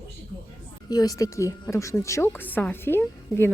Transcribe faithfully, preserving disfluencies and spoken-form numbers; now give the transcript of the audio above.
І ось такий рушничок Сафі. Він